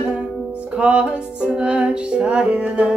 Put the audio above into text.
Caused such silence.